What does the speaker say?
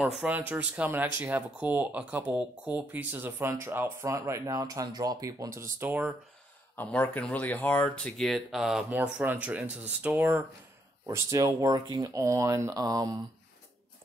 More furniture's coming. I actually have a couple cool pieces of furniture out front right now, trying to draw people into the store. I'm working really hard to get more furniture into the store. We're still working on